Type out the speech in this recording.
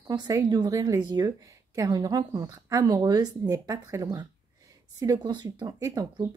Conseille d'ouvrir les yeux car une rencontre amoureuse n'est pas très loin. Si le consultant est en couple,